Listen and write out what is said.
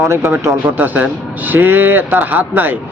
অনেকভাবে ট্রল করতেছেন, সে তার হাত নাই।